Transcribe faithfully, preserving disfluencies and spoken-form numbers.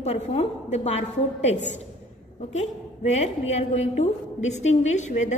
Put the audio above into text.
Perform the Barfoed test, okay, where we are going to distinguish whether.